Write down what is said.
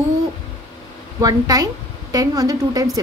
2 1 time, 10 வந்து 2 times.